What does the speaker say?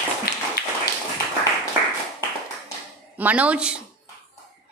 Manoj.